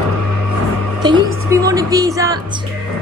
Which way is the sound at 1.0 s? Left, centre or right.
Centre.